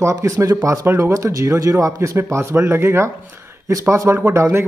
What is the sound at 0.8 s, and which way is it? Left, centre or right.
Speech, right.